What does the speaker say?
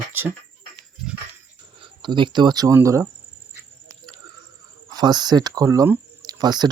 হচ্ছে। তো দেখতে পাচ্ছ বন্ধুরা, ফার্স্ট সেট করলাম, ফার্স্ট সেট।